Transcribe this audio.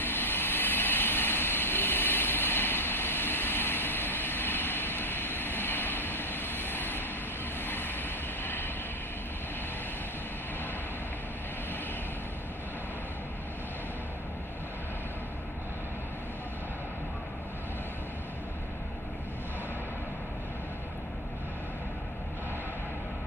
(no speech)